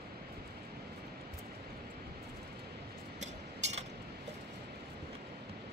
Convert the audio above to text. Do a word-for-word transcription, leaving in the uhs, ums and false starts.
(no speech)